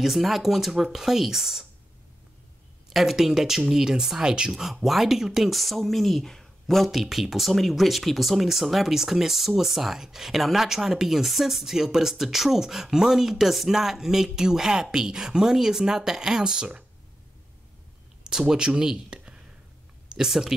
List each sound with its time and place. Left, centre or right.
0.0 s speech: centre
2.9 s speech: centre
18.2 s speech: centre